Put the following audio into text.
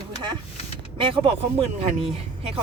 ฮะแม่เขาบอกเขามึนค่ะนี่ให้เขา